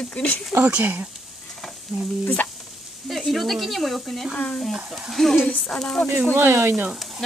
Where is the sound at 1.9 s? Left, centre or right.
Centre.